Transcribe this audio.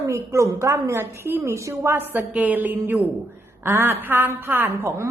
มีกลุ่มกล้ามเนื้อที่มีชื่อว่า scalene อยู่ ทางผ่านของ